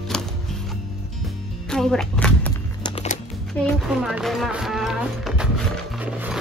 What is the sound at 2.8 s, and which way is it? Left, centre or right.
Music, left.